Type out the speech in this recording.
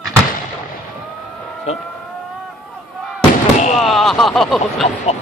Sånn. Wow!